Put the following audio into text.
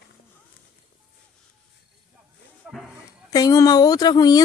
Tem uma outra ruína.